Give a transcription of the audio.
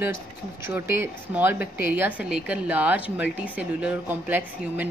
छोटे small bacteria से लेकर large multi cellular और कॉम्प्लेक्स ह्यूमन।